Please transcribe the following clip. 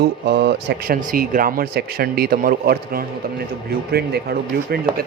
Section C grammar, section D તમારું અર્થગ્રહણ. હું તમને જો બ્લુ પ્રિન્ટ દેખાડું, બ્લુ પ્રિન્ટ જો કે.